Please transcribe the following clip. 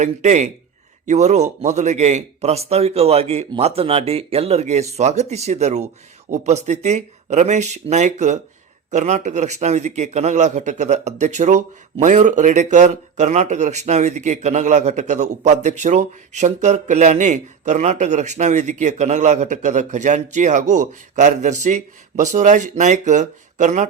ವೆಂಕಟೆ ಇವರು ಮೊದಲಿಗೆ ಪ್ರಾಸ್ತಾವಿಕವಾಗಿ ಮಾತನಾಡಿ ಎಲ್ಲರಿಗೆ ಸ್ವಾಗತಿಸಿದರು. ಉಪಸ್ಥಿತಿ ರಮೇಶ್ ನಾಯ್ಕ್, ಕರ್ನಾಟಕ ರಕ್ಷಣಾ ವೇದಿಕೆ ಕನಗಲ ಘಟಕದ ಅಧ್ಯಕ್ಷರು, ಮಯೂರ್ ರೇಡೇಕರ್, ಕರ್ನಾಟಕ ರಕ್ಷಣಾ ವೇದಿಕೆ ಕನಗಲ ಘಟಕದ ಉಪಾಧ್ಯಕ್ಷರು, ಶಂಕರ್ ಕಲ್ಯಾಣಿ, ಕರ್ನಾಟಕ ರಕ್ಷಣಾ ವೇದಿಕೆಯ ಕನಗಲ ಘಟಕದ ಖಜಾಂಚಿ ಹಾಗೂ ಕಾರ್ಯದರ್ಶಿ, ಬಸವರಾಜ್ ನಾಯ್ಕ್, ಕರ್ನಾಟಕ.